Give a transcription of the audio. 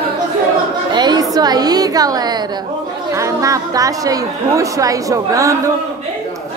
É isso aí, galera. A Natasha e Ruxo aí jogando.